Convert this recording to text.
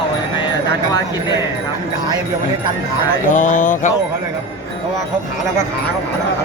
ยังไงอาจารย์ก็ว่ากินแน่ครับ ขาอย่างเดียวไม่ได้กันขา อ๋อครับ เขาเลยครับเพราะว่าเขาขาเราก็ขาเขาขาเราก็ขา